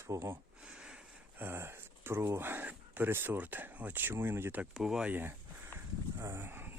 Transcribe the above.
Свого про пересорт. От чому іноді так буває.